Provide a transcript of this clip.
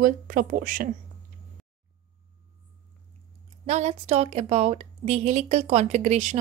Proportion. Now let's talk about the helical configuration.